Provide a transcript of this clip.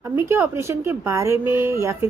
अम्मी के ऑपरेशन के बारे में या फिर।